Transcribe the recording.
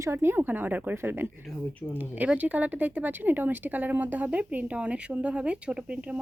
Shot নিয়ে ওখানে order করে ফেলবেন। এটা হবে 54। এবার যে কালারটা দেখতে পাচ্ছেন, এটাও মিষ্টি কালারের মধ্যে হবে। প্রিন্টটা অনেক সুন্দর হবে, ছোট প্রিন্টের।